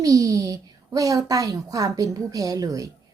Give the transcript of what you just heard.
มีแววตาแห่งความเป็นผู้แพ้เลย